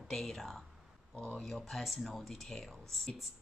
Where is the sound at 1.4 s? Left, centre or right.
Centre.